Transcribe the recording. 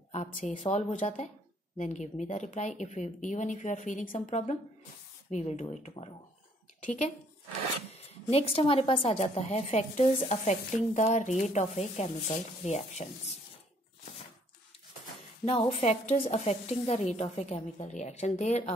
आपसे solve हो जाता है, then give me the reply. Even if you are feeling some problem, we will do it tomorrow. ठीक है, next हमारे पास आ जाता है factors affecting the rate of a chemical reactions. Now factors affecting the rate of a chemical reaction, there.